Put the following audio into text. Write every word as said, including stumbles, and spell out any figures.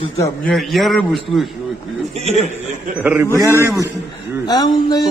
Там, я, я рыбу слышу. Рыбу. Я рыбу слышу. А он, наверное,